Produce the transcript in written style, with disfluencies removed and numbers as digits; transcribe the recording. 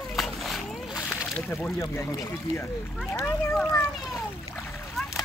Let her here.